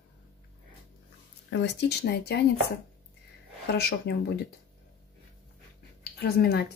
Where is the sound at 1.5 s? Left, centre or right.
Left.